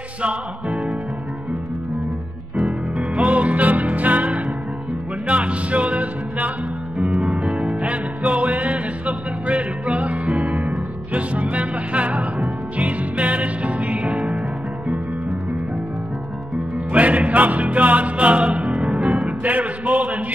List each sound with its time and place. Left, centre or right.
0.2 s music: centre
3.2 s music: right
7.1 s music: centre
7.4 s music: centre
16.9 s music: right